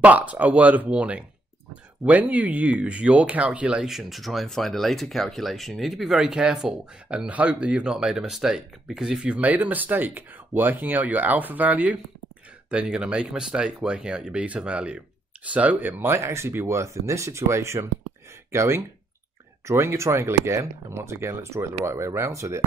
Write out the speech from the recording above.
But a word of warning. When you use your calculation to try and find a later calculation, you need to be very careful and hope that you've not made a mistake, because if you've made a mistake working out your alpha value, then you're going to make a mistake working out your beta value. So it might actually be worth, in this situation, drawing your triangle again, and once again, let's draw it the right way around so the